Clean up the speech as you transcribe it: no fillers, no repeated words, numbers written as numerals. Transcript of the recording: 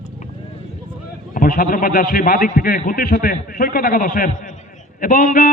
আবার 7 নম্বর জার্সি বাঁ দিক থেকে গতির সাথে সৈকত একাদশের এবং।